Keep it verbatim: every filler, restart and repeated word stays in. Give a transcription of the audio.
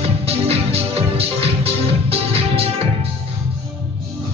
(no speech)